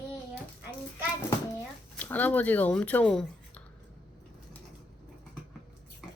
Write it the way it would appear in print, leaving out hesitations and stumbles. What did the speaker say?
왜요? 안 까지네요. 할아버지가 엄청.